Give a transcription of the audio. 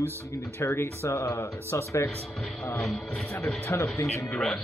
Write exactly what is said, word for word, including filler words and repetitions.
You can interrogate uh, suspects. Um, it's got a ton of things you can do on.